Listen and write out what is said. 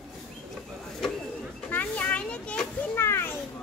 Mami, eine geht hinein.